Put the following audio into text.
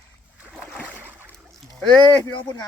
เอ้ย พี่น้อง ผลงา